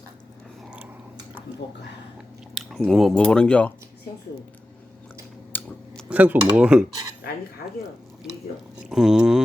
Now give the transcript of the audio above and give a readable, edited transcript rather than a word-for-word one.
한번 볼까? 뭐 보는겨? 생수. 생수 뭘? 아니 가격 비교.